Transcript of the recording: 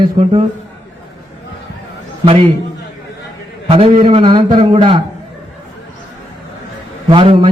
చేసుకుంటూ మరి పదవీ విరమణ అనంతరం కూడా వారు.